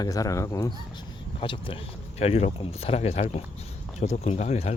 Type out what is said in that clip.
살아가고 가족들 별일 없고 무탈하게 살고 저도 건강하게 살고.